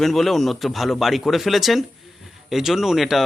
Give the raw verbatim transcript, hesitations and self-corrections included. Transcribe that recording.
বলে অন্যত্র ভালো বাড়ি করে ফেলেছেন, এই জন্য উনি এটা।